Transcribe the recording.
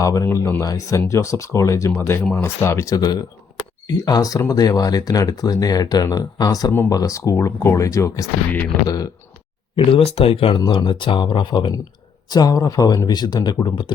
സ്ഥാപനങ്ങളിലൊന്നായി saint Joseph's കോളേജും അദ്ദേഹമാണ് സ്ഥാപിച്ചത്. ഈ ആശ്രമ ദേവാലയത്തിനടുത്ത് തന്നെയായിട്ടാണ് ആശ്രമം വക സ്കൂളും കോളേജും ഒക്കെ സ്ഥിതി ചെയ്യുന്നത്. ഇടതുവശത്തായി കാണുന്നതാണ് ചാവറ ഭവൻ. ചാവറ ഭവൻ വിശുദ്ധന്റെ കുടുംബത്തിന്.